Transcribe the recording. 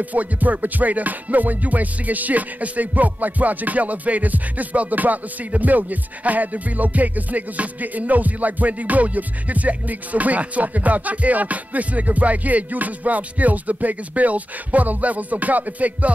For your perpetrator, knowing you ain't seeing shit and stay broke like Project Elevators. This brother about to see the millions. I had to relocate cause niggas was getting nosy like Wendy Williams. Your techniques are weak, talking about your ill. This nigga right here uses rhyme skills to pay his bills. Bottom levels, I'm copping fake thugs.